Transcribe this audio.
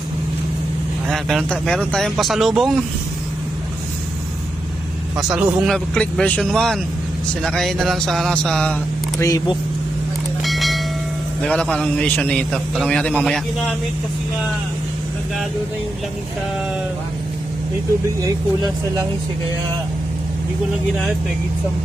Ayan, meron tayong pasalubong. Pasalubong na Click version 1. Sinakay na lang sana sa Tribo. Hindi ko alam kung anong issue nito. Tanungin natin mamaya. Ginamit kasi nga nagalo na yung langis sa may tubig eh kulang sa langis eh kaya hindi ko na ginamit, mahigit isang